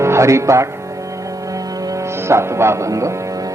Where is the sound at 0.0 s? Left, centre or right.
Right.